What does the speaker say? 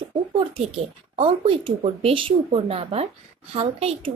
উপর থেকে অল্প একটু উপর, বেশি উপর না, আবার হালকা একটু।